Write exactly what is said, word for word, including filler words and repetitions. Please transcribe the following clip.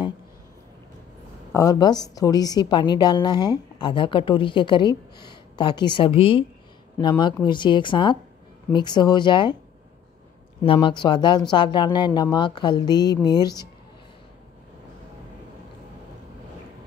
और बस थोड़ी सी पानी डालना है, आधा कटोरी के करीब, ताकि सभी नमक मिर्ची एक साथ मिक्स हो जाए। नमक स्वादानुसार डालना है, नमक, हल्दी, मिर्च।